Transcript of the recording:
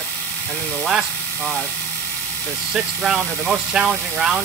And then the last, the sixth round, or the most challenging round,